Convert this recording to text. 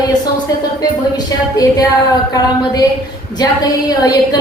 संस्थेतर्फे भविष्यात येत्या काळामध्ये ज्या काही एकल